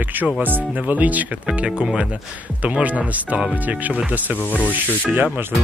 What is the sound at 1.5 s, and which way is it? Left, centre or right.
Speech, centre.